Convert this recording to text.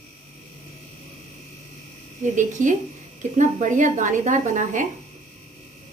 ये देखिए कितना बढ़िया दानेदार बना है।